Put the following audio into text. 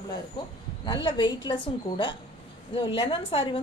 இருக்கும். நல்ல வெயிட்லெஸ்ஸும் கூட. இது லெனன் சாரி வந்து.